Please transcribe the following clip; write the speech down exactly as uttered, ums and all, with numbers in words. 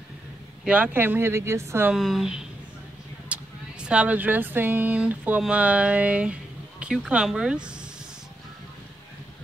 Y'all came here to get some salad dressing for my cucumbers.